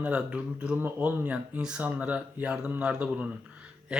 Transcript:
Durumu olmayan insanlara yardımlarda bulunun.